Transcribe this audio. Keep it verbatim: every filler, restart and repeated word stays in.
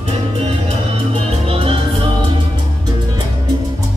Entregarte el corazón.